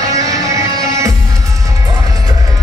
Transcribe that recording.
(no speech)